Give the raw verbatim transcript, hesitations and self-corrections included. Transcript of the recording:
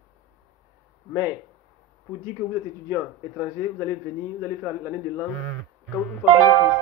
Mais pour dire que vous êtes étudiant étranger, vous allez venir, vous allez faire l'année de langue. Quand une fois que vous finissez,